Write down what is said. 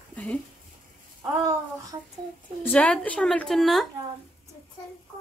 اهي. حطيتي. جاد، إيش عملت لنا؟